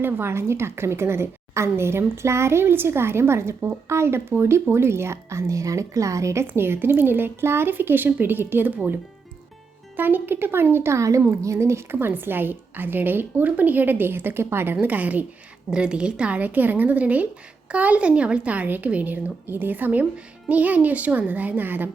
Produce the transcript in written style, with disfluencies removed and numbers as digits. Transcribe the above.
വളഞ്ഞിട്ട് ആക്രമിക്കുന്നത്. അന്നേരം ക്ലാരയെ വിളിച്ച് കാര്യം പറഞ്ഞപ്പോൾ ആളുടെ പൊടി പോലും ഇല്ല. അന്നേരമാണ് ക്ലാരയുടെ സ്നേഹത്തിന് പിന്നിലെ ക്ലാരിഫിക്കേഷൻ പിടികിട്ടിയത് പോലും. തനിക്കിട്ട് പണിഞ്ഞിട്ട് ആള് മുങ്ങിയെന്ന് നിഹയ്ക്ക് മനസ്സിലായി. അതിനിടയിൽ ഉറുമ്പ് നിഹയുടെ ദേഹത്തൊക്കെ പടർന്നു കയറി. ധൃതിയിൽ താഴേക്ക് ഇറങ്ങുന്നതിനിടയിൽ കാല് തന്നെ അവൾ താഴേക്ക് വീണിരുന്നു. ഇതേ സമയം നിഹ അന്വേഷിച്ചു വന്നതായിരുന്നു ആദം.